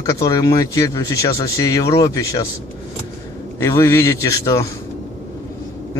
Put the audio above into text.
Который мы терпим сейчас во всей Европе сейчас. И вы видите, что